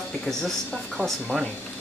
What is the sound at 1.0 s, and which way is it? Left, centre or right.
Speech, left.